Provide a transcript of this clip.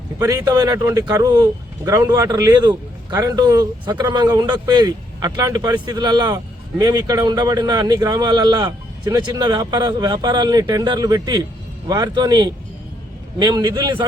విపరీతమైనటువంటి కరువు, ground water లేదు, కరెంటు సక్రమంగా ఉండకపోయేది. అట్లాంటి పరిస్థితులల్లో మేము ఇక్కడ ఉండబడిన అన్ని గ్రామాలల్లో చిన్న చిన్న వ్యాపారాలని టెండర్లు పెట్టి వారితోని మేము నిధుల్ని.